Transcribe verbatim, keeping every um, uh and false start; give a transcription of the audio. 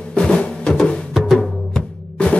(no speech)